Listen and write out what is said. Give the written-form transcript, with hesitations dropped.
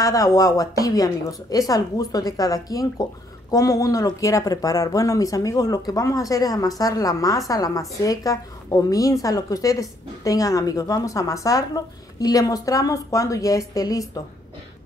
O agua tibia, amigos. Es al gusto de cada quien como uno lo quiera preparar. Bueno, mis amigos, lo que vamos a hacer es amasar la masa, la maseca o minza, lo que ustedes tengan, amigos. Vamos a amasarlo y le mostramos cuando ya esté listo.